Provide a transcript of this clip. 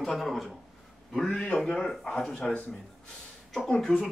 못한다는 거죠. 논리 연결을 아주 잘했습니다. 조금 교수.